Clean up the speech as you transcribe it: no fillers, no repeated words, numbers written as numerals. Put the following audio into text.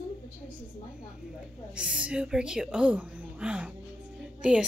Super cute. Oh, wow. The